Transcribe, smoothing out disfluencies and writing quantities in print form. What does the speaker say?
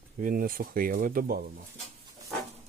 Він не сухий, але додамо.